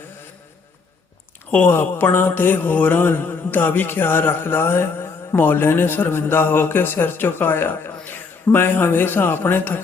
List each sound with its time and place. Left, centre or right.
1.5 s speech: left